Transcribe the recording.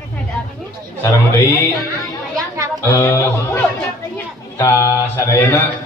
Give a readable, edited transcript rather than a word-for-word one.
Sareng deui ka sadayana.